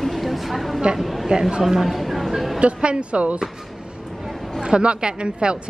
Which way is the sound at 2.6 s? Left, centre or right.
Right.